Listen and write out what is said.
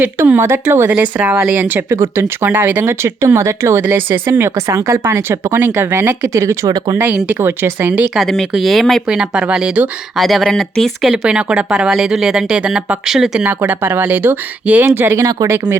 చెట్టు మొదట్లో వదిలేసి రావాలి అని చెప్పి గుర్తుంచుకోండి. ఆ విధంగా చెట్టు మొదట్లో వదిలేసేసి మీ యొక్క సంకల్పాన్ని చెప్పుకొని ఇంకా వెనక్కి తిరిగి చూడకుండా ఇంటికి వచ్చేసేయండి. ఇక అది మీకు ఏమైపోయినా పర్వాలేదు, అది ఎవరైనా తీసుకెళ్ళిపోయినా కూడా పర్వాలేదు, లేదంటే ఏదన్నా పక్షులు తిన్నా కూడా పర్వాలేదు, ఏం జరిగినా కూడా ఇక మీరు.